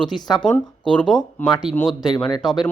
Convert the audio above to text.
প্রতিস্থাপন করব মাটির মধ্যে, মানে টবের।